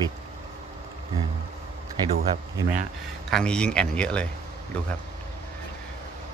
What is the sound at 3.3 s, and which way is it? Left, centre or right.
Speech, centre.